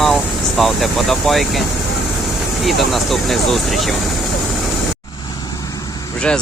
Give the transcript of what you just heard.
Ставте подобайки і до наступних зустрічей. Вже.